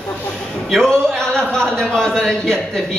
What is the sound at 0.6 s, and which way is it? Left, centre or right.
Speech, centre.